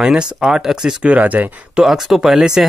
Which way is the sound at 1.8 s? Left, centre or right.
Centre.